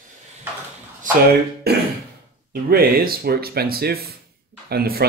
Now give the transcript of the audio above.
So the rears were expensive and the